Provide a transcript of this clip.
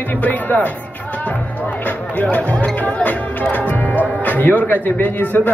Брейкданс. Юрка, тебе не сюда.